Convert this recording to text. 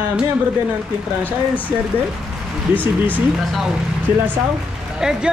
Miyembro din ng Team Francia. Ayan, Sir Dave. Busy busy. Sila Saw. Eh,